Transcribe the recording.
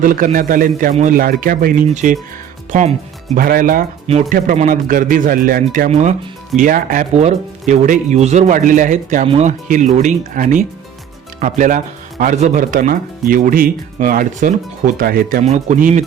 बदल करण्यात आले आणि त्यामुळे लाडक्या बहिणींचे फॉर्म भरायला मोठ्या प्रमाणात गर्दी झालेली आहे आणि त्यामुळं या ॲपवर एवढे युजर वाढलेले आहेत. त्यामुळं हे लोडिंग आणि आपल्याला अर्ज भरताना एवढी अडचण होत आहे. त्यामुळं कोणीही.